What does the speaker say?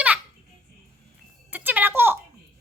마! 듣지 말라고!